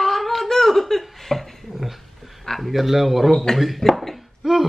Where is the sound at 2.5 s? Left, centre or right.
Centre.